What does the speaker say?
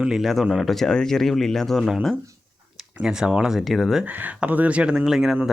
ഉള്ളി ഇല്ലാത്തതുകൊണ്ടാണ് കേട്ടോ, അതായത് ചെറിയ ഉള്ളി ഇല്ലാത്തതുകൊണ്ടാണ് ഞാൻ സവാള സെറ്റ് ചെയ്തത്. അപ്പോൾ തീർച്ചയായിട്ടും നിങ്ങളിങ്ങനെ ഒന്ന്.